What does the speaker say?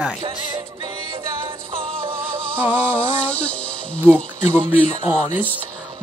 Night. Look, if I'm being honest,